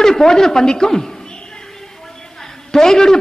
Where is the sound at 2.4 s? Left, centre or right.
Centre.